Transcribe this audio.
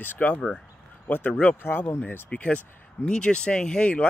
Discover what the real problem is, because me just saying, hey,